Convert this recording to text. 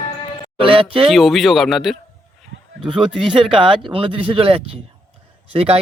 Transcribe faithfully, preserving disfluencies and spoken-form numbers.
চলে যাচ্ছে। কি অভিযোগ আপনাদের? দুশো তিরিশের কাজ উনত্রিশে চলে যাচ্ছে। সেই কাজ।